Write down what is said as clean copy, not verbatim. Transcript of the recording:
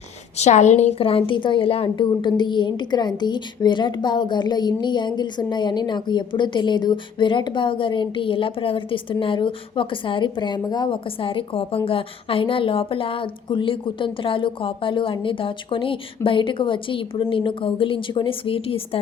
శాలిని క్రాంతితో ఇలా అంటూ ఉంటుంది. ఏంటి క్రాంతి, విరాట్ బావ గారిలో ఇన్ని యాంగిల్స్ ఉన్నాయని నాకు ఎప్పుడూ తెలియదు. విరాట్ బావ గారు ఏంటి ఇలా ప్రవర్తిస్తున్నారు? ఒకసారి ప్రేమగా, ఒకసారి కోపంగా, అయినా లోపల కుళ్ళి కుతంత్రాలు కోపాలు అన్నీ దాచుకొని బయటకు వచ్చి ఇప్పుడు నిన్ను కౌగిలించుకొని స్వీట్ ఇస్తాడు.